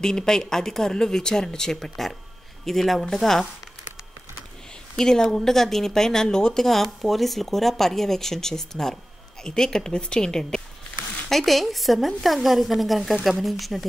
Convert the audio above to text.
దీనిపై అధికారులు విచారణ చేపట్టారు. ఇదిలా ఉండగా దీనిపైన లోతుగా పోలీసులు కూడా పర్యవేక్షణ చేస్తున్నారు. అయితే ఇక్కడ ట్విస్ట్ ఏంటంటే, అయితే సమంత గారు కనుక గమనించినట్టు.